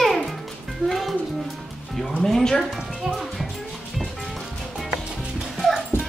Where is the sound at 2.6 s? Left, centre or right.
Centre.